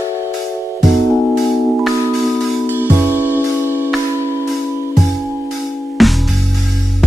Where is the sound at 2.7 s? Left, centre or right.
Right.